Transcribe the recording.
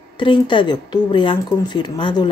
30 de octubre han confirmado.